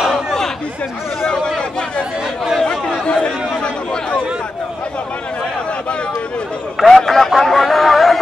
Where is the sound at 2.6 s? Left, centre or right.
Centre.